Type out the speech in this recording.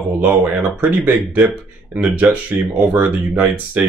Low and a pretty big dip in the jet stream over the United States.